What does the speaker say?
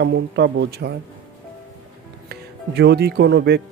এমনটা বোঝায়। যদি কোনো ব্যক্তি